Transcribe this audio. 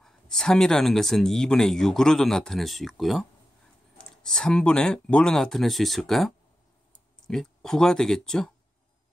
3이라는 것은 2분의 6으로도 나타낼 수 있고요. 3분의 뭘로 나타낼 수 있을까요? 예, 9가 되겠죠.